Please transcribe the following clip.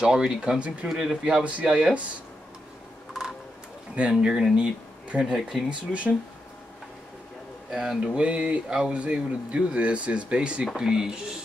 Already comes included if you have a CIS. Then you're gonna need printhead cleaning solution. And the way I was able to do this is basically